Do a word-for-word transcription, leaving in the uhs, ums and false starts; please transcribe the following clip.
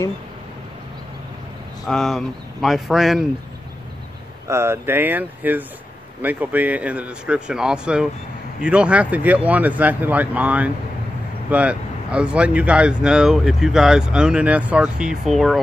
Um, my friend uh, Dan, his link will be in the description also. You don't have to get one exactly like mine, but I was letting you guys know if you guys own an S R T four.